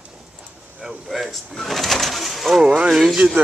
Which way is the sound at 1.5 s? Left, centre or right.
Centre.